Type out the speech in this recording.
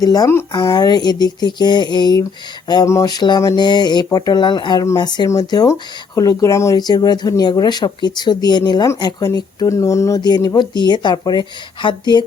দিলাম। আর এদিক থেকে এই মশলা মানে এই পটল আর মাছের মধ্যেও হলুদ গুঁড়া, মরিচের গুঁড়া, ধনিয়া গুঁড়া সব কিছু দিয়ে নিলাম। এখন একটু নুনও দিয়ে নিব, দিয়ে তারপরে হাত দিয়ে।